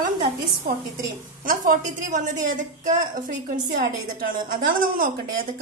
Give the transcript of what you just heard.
That is 43. ആ 43 വന്നത് ഏതൊക്കെ ഫ്രീക്വൻസി ആഡ് ചെയ്തിട്ടാണ്, അതാണ് നമ്മൾ നോക്കേണ്ടത്. ഏതൊക്കെ.